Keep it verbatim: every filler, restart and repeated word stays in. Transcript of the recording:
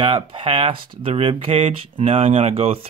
Got past the rib cage. Now I'm gonna go